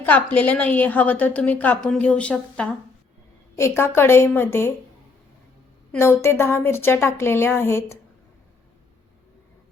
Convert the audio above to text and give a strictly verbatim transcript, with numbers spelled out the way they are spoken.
कापलेलं नाही आहे, हवं तर तुम्ही कापून घेऊ शकता. एका कढईमध्ये नऊ ते दहा मिरच्या टाकलेल्या आहेत.